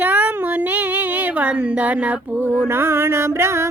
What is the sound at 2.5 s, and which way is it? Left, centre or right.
Music, right.